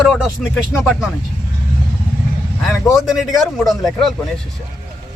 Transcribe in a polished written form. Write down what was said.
Road వస్తుంది కృష్ణపట్నం నుంచి. ఆయన గోవర్ధన్ రెడ్డి గారు 300 ఎకరాలు కొనేసేసారు.